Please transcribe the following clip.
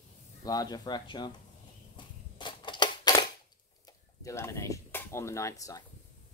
Larger fracture. Delamination on the 9th cycle.